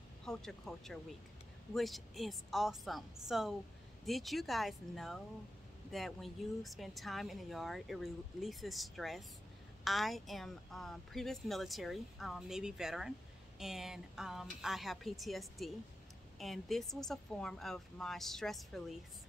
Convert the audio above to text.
Horticulture Week, which is awesome. So did you guys know that when you spend time in the yard, it releases stress? I am previous military, Navy veteran, and I have PTSD. And this was a form of my stress release.